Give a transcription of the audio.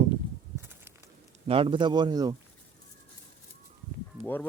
લાડ બધા બોર છે તો બોર.